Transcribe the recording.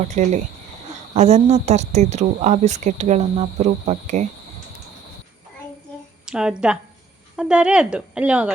ಬಾಟ್ಲಿಲಿ ಅದನ್ನು ತರ್ತಿದ್ರು ಆ ಬಿಸ್ಕೆಟ್ಗಳನ್ನು ಅಪರೂಪಕ್ಕೆ. ಅದ ಅದಾರೆ ಅದು ಅಲ್ಲಿ.